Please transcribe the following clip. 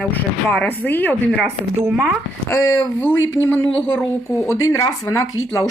Вже два рази, один раз вдома в липні минулого року, один раз вона квітла.